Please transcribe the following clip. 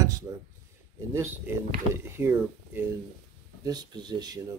Bachelor, here in this position.